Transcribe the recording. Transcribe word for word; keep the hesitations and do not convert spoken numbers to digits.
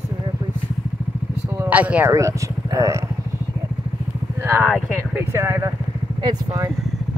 In there, please. Just a little bit. I can't reach. All right. Ah, I can't reach it either. It's fine.